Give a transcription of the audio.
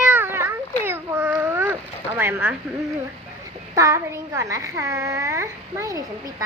อยากร่างสีฟ้า เอาใหม่มา ตาไปดินก่อนนะคะ ไม่เดี๋ยวฉันปิดตา